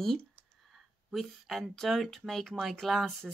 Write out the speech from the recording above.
With and don't make my glasses.